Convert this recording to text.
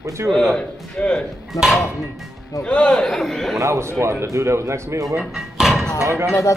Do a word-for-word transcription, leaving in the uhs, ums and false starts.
With you or no? Good. No, no. Good. When I was squatting, the dude that was next to me over, uh, no, that.